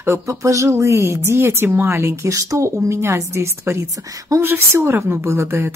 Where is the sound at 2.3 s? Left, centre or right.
Right.